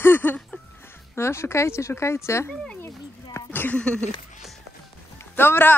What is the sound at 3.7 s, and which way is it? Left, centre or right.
Speech, centre.